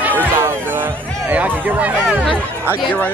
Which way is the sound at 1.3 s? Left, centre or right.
Centre.